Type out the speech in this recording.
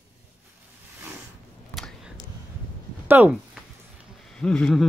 Boom!